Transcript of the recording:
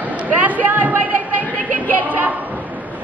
That's the only way they think they can get you.